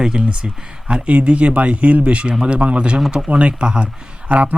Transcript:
Cycle নিছি। আর এইদিকে by hill বেশি, আমাদের বাংলাদেশের মতো অনেক পাহাড়। আর আপনার।